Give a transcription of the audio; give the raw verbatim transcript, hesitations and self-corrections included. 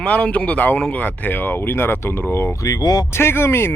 원 정도 나오는 것 같아요. 우리나라 돈으로. 그리고 세금이.